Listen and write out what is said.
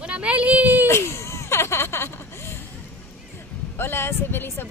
¡Una Meli! Hola, soy Melissa.